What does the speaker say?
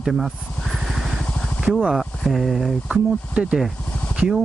てます。今日は、曇ってて気温